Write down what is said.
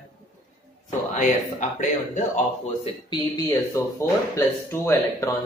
So S, அப்படியே வந்து opposite PbSO4 plus 2 electrons.